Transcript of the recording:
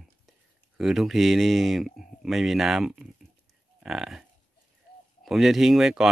คือทุกทีนี่ไม่มีน้ำ ผมจะทิ้งไว้ก่อน